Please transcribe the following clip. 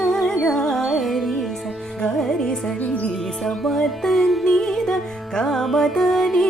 Gari sa gari sa ni sa ma ta ni da ga ma ta ni.